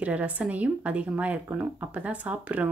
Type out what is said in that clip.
ரசனையும் அதிகமாக இருக்கணும். அப்போ தான் சாப்பிட்றவங்க.